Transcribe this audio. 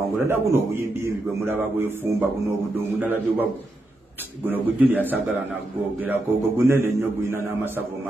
Dda buno obuyimbiyimbi bwe mulaba bwefumba buno obudungu nalabye oba guno gujuni yasagala nagwogerako, ogwo gunene nnyo, gulina n'amasavu.